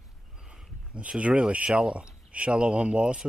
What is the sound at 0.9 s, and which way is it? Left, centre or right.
Speech, right.